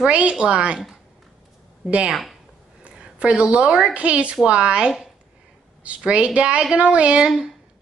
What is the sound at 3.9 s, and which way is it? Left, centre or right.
A woman's voice, right.